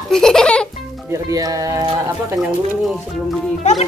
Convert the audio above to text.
Biar dia apa kenyang dulu nih sebelum dikirim.